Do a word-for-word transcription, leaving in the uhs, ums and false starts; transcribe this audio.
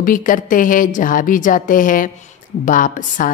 भी करते हैं, जहाँ भी जाते हैं, बाप साथ।